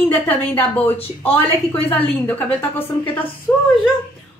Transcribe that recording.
Linda também da Bolt. Olha que coisa linda. O cabelo tá coçando porque tá sujo.